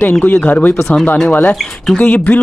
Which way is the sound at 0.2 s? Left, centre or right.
Left.